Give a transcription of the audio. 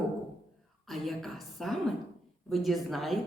Року. А яка саме, ви дізнаєтеся.